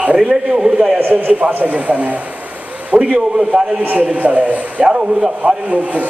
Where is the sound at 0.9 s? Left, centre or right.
Right.